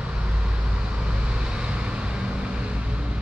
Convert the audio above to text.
(no speech)